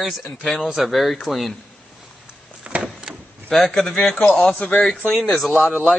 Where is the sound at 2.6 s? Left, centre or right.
Right.